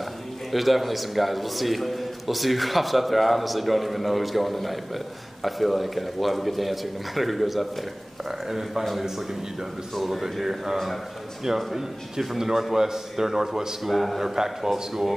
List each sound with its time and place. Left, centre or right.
0.5 s a man's voice: centre
8.3 s speech: centre
13.8 s a man's voice: centre
14.2 s a man's voice: centre